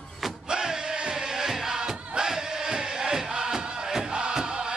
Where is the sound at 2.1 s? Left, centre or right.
Centre.